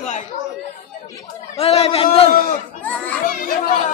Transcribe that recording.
ওই ভাই।